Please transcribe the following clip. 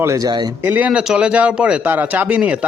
চলে যায়। এলিয়েনরা চলে যাওয়ার পরে তারা চাবি নিয়ে।